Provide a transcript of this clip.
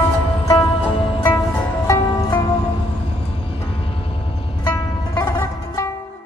(no speech)